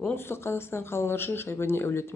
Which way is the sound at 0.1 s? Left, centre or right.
Left.